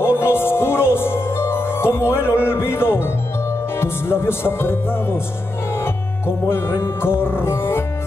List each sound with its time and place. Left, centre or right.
0.0 s music: left